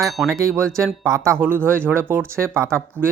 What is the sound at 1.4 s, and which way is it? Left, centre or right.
Speech, right.